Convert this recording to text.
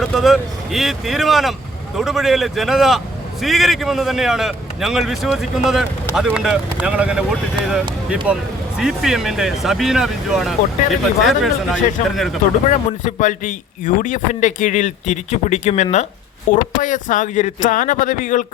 എടുത്തത്. ഈ തീരുമാനം തൊടുപുഴയിലെ ജനത സ്വീകരിക്കുമെന്ന് തന്നെയാണ് ഞങ്ങൾ വിശ്വസിക്കുന്നത്. അതുകൊണ്ട് ഞങ്ങളങ്ങനെ വോട്ട് ചെയ്ത് ഇപ്പം CPM-ന്റെ സബീന ബിജുവാണ് ഒട്ടേറെ ഇപ്പം ചെയർപേഴ്സണായി വിവാദങ്ങൾക്ക് ശേഷം തെരഞ്ഞെടുക്കപ്പെട്ടത്. തൊടുപുഴ മുനിസിപ്പാലിറ്റി UDFന്റെ കീഴിൽ തിരിച്ചു പിടിക്കുമെന്ന് ഉറപ്പായ സാഹചര്യത്തിൽ സ്ഥാനപദവികൾക്ക്.